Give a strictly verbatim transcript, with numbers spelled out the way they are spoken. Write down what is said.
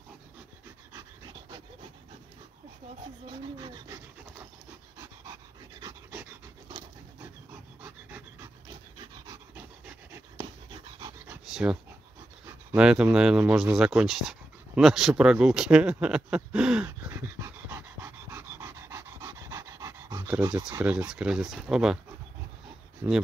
Как классно заруливает. Все. На этом, наверное, можно закончить наши прогулки. Крадется, крадется, крадется. Оба. Не.